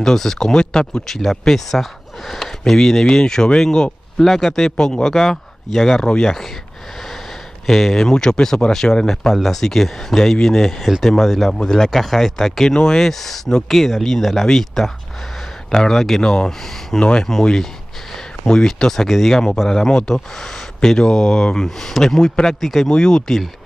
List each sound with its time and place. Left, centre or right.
0.0 s speech: centre
4.2 s speech: centre
4.7 s speech: centre
7.6 s speech: centre
9.3 s speech: centre
18.7 s speech: centre
22.0 s speech: centre
22.5 s speech: centre
22.8 s speech: centre